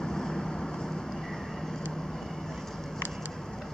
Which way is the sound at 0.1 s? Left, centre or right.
Centre.